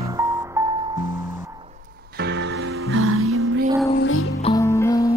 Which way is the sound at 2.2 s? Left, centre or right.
Right.